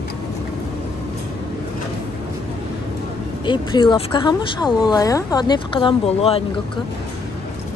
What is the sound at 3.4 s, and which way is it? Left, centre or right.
A woman's voice, centre.